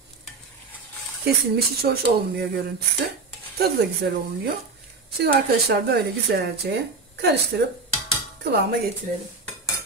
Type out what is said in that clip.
Kesilmiş hiç hoş olmuyor görüntüsü. Tadı da güzel olmuyor. Şimdi arkadaşlar böyle güzelce karıştırıp kıvama getirelim.